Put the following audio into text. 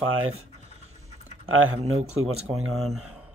5. I have no clue what's going on.